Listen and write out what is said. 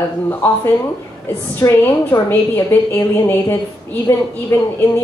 Often strange or maybe a bit alienated, even in the